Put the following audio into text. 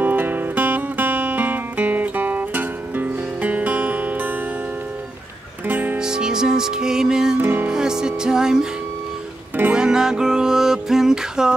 Seasons came and passed the time when I grew up in.